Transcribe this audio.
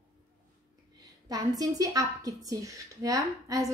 Dann sind sie abgezischt. Ja? Also